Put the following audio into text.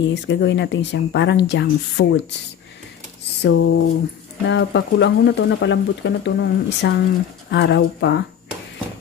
Is gagawin natin siyang parang junk foods. So, napakuluan ko na to, napalambot ko na to nung isang araw pa.